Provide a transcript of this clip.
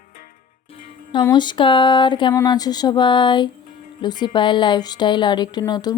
নমস্কার, কেমন আছো সবাই? লুসি পায়েল লাইফস্টাইল আর একটি নতুন।